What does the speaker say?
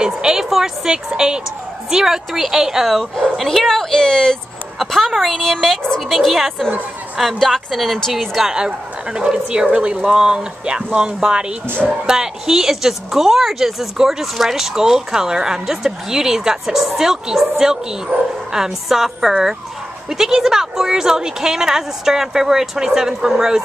Is A4680380, and Hero is a Pomeranian mix. We think he has some dachshund in him too. He's got a, I don't know if you can see, a really long, long body. But he is just gorgeous, this gorgeous reddish gold color. Just a beauty. He's got such silky, silky, soft fur. We think he's about 4 years old. He came in as a stray on February 27th from Rose.